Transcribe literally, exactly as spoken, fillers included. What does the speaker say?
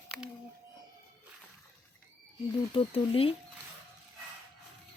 দুটো তুলি।